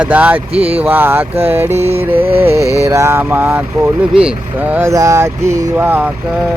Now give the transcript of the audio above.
कदाची वाकडी रे Rama कोलबी कदाची वाकडी.